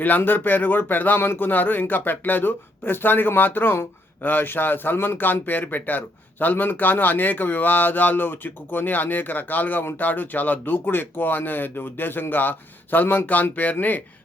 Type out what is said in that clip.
వీళ్ళందరి పేర్లు కూడా పెడదామనుకున్నారు, ఇంకా పెట్టలేదు. ప్రస్తుతానికి మాత్రం సల్మాన్ ఖాన్ పేరు పెట్టారు. సల్మాన్ ఖాన్ అనేక వివాదాల్లో చిక్కుకొని అనేక రకాలుగా ఉంటాడు, చాలా దూకుడు ఎక్కువ అనే ఉద్దేశంగా సల్మాన్ ఖాన్ పేరుని